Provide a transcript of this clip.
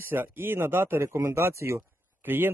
І надати рекомендацію клієнту.